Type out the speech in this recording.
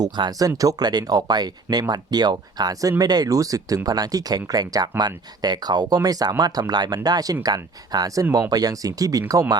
ถูกหานเซินชกกระเด็นออกไปในหมัดเดียว หานเซินไม่ได้รู้สึกถึงพลังที่แข็งแกร่งจากมัน แต่เขาก็ไม่สามารถทำลายมันได้เช่นกัน หานเซินมองไปยังสิ่งที่บินเข้ามา